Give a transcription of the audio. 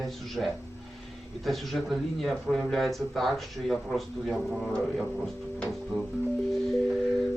Сюжет. І та сюжетна лінія проявляється так, що я просто.